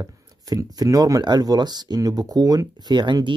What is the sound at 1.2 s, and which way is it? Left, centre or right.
Speech, right.